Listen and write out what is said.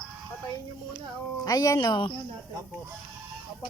Patayin niyo muna o Ayan oh. Tapos,